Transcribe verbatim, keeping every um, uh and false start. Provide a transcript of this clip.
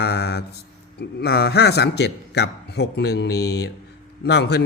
ห้าสามเจ็ดกับ หกหนึ่ง นี่ น้องเพิ่น